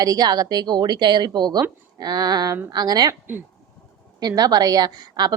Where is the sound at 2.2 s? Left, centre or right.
Right.